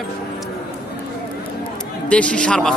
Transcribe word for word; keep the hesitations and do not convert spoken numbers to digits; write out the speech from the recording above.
দেশি সার।